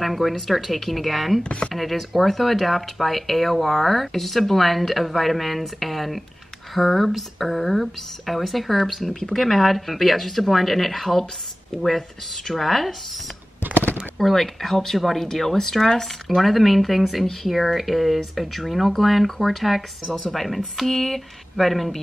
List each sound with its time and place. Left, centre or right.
0.0 s speech: centre
1.4 s speech: left
1.7 s speech: centre
14.1 s speech: centre